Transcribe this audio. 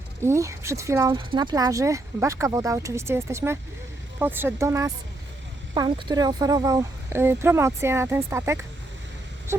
I przed chwilą na plaży, Baška Voda oczywiście jesteśmy, podszedł do nas pan, który oferował promocję na ten statek,